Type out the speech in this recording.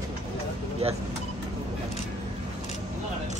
Yes.